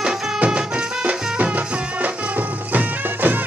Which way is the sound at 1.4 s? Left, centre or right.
Right.